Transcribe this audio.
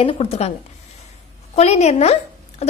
கொடுத்துருக்காங்க. கொலினியர்னா.